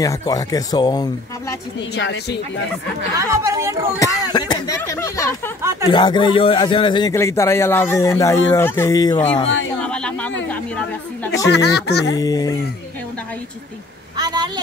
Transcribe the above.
Las cosas que son. Habla, chistita. Vamos, pero bien rugada. Defenderte, amiga. Ya creyó, haciendo la señal que le quitara ella la venda ahí lo que iba. Llevaba las manos ya, mira, ve así la Chiclín. ¿Qué onda ahí, chistín? A darle.